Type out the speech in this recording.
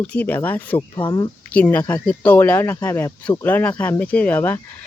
ที่แบบว่าสุกพร้อมกินนะคะ คือโตแล้วนะคะ แบบสุกแล้วนะคะ ไม่ใช่แบบว่า